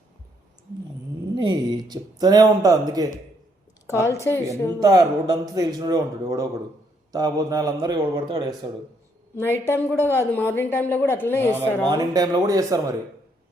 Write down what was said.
అన్నీ చెప్తూనే ఉంటా అందుకే. కాల్ చేయి. ఎంత రోడ్ అంతా తెలిసినోడే ఉంటాడు ఎవడో ఒకడు. తాగబోతున్న వాళ్ళందరూ ఎవడు పడితే వాడు వేస్తాడు. నైట్ టైం కూడా కాదు, మార్నింగ్ టైంలో కూడా అట్లనే చేస్తారా? మార్నింగ్ టైంలో కూడా చేస్తారు మరి.